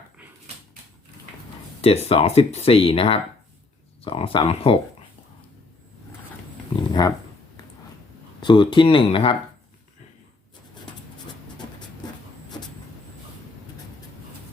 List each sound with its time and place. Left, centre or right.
1.8 s speech: left
7.0 s speech: centre
8.4 s speech: centre